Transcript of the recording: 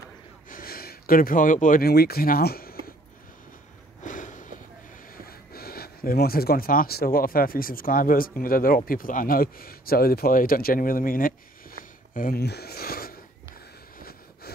Going to be probably uploading weekly now. The month has gone fast. I've got a fair few subscribers, even though they're all people that I know, so they probably don't genuinely mean it.